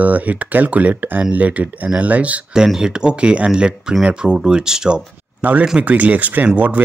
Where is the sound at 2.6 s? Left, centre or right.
Centre.